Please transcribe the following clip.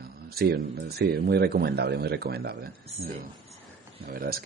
Sí, muy recomendable, muy recomendable. Sí. La verdad es